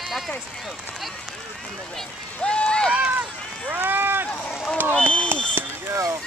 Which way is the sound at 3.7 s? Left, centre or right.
Right.